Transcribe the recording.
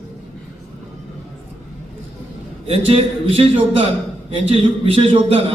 यांचे विशेष योगदान.